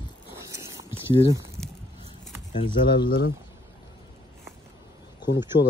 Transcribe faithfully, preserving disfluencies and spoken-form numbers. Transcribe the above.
Bitkilerin, yani zararlıların konukçu olarak.